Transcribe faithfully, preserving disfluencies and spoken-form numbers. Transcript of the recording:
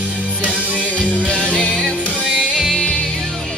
Send me running free.